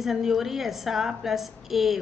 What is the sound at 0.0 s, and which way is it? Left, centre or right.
A woman's voice, centre.